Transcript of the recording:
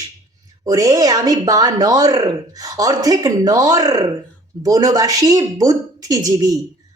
ওরে আমি বানর, অর্ধেক নর, বনবাসী বুদ্ধিজীবী।